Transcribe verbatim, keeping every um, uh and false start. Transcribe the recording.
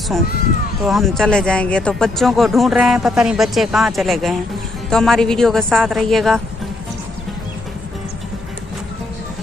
तो हम चले जाएंगे। तो बच्चों को ढूंढ रहे हैं, पता नहीं बच्चे कहाँ चले गए हैं। तो हमारी वीडियो के साथ रहिएगा।